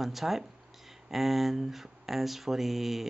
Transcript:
Type. And as for the